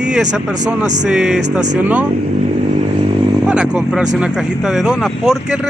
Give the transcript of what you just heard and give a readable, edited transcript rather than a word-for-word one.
Y esa persona se estacionó para comprarse una cajita de donas porque el